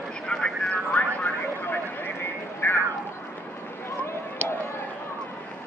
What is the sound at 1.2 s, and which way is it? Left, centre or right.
Speech, left.